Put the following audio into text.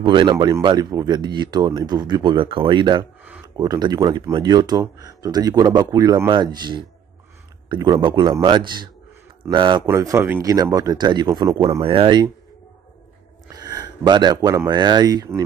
Vipo vya aina mbalimbali, vipo vya digital na vipo vya kawaida. Kwa hiyo tunahitaji kuwa na kipima joto, tunahitaji kuwa na bakuli la maji, tunahitaji kuwa na bakuli la maji, na kuna vifaa vingine ambavyo tunahitaji, kwa mfano kuwa na mayai. Baada ya kuwa na mayai ni